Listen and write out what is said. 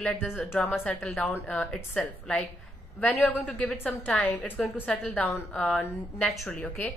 Let this drama settle down itself. Like when you are going to give it some time, it's going to settle down naturally, okay?